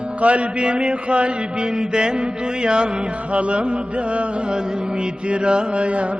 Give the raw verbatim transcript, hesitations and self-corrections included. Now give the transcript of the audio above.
Kalbimi kalbinden duyan halım değil midir ayan?